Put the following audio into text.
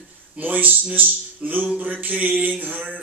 moistness lubricating her.